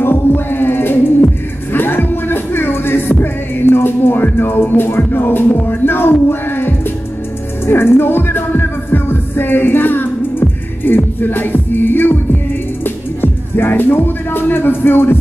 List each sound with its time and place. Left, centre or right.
0.0 s music: left